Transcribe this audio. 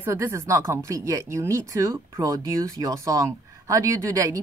So this is not complete yet. You need to produce your song. How do you do that? You need